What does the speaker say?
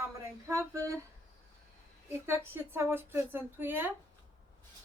Mam rękawy i tak się całość prezentuje.